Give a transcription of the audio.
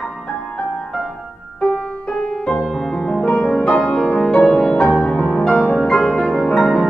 (no speech)